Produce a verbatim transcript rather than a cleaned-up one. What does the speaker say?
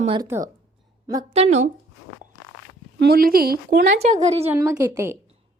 समर्थ. भक्तांनो, मुलगी कुणाच्या घरी जन्म घेते?